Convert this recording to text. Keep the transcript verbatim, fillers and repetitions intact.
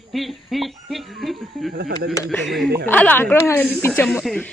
Ala, kurang ada di picam.